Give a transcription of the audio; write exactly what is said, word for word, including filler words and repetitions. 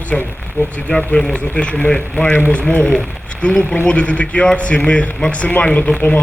Хлопці, дякуємо за те, що ми маємо змогу в тилу проводити такі акції. Ми максимально допомагаємо.